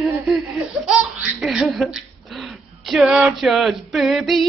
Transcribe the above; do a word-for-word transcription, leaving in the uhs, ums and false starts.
George's baby.